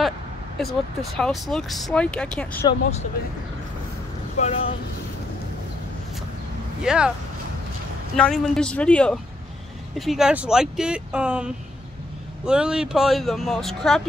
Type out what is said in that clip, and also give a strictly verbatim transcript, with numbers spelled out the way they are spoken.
That is what this house looks like. I can't show most of it. But, um, yeah. Not even this video. If you guys liked it, um, literally probably the most crappy.